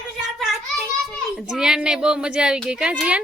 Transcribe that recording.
જીયાન ને બહુ મજા આવી ગઈ કા જીયાન?